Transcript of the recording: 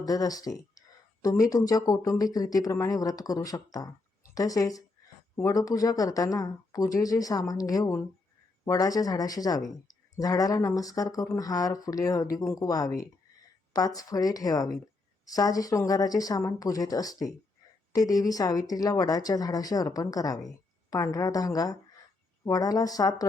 पद्धत असते. तुम्ही तुमच्या कौटुंबिक रीतीप्रमाणे व्रत करू शकता. तसेच वडपूजा करताना पूजेचे सामान घेऊन वडाच्या झाडाशी जावे. झाडाला नमस्कार करून हार, फुले, हळदी कुंकू वाहावे. 5 फळे ठेवावीत. साज शृंगाराचे सामान पूजेत असते, ते देवी सावित्रीला वडाच्या झाडाशी अर्पण करावे. पांढरा धागा वडाला 7.